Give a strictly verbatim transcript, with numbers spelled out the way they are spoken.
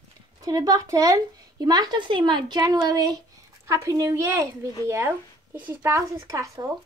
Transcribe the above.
To the bottom, you might have seen my January Happy New Year video. This is Bowser's Castle.